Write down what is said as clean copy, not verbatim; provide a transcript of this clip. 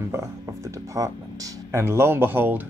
Of the department. And lo and behold,